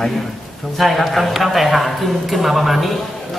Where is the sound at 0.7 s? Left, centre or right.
Centre.